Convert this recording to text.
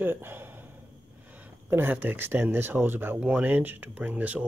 I'm going to have to extend this hose about 1 inch to bring this